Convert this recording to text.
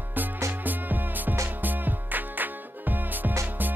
(no speech)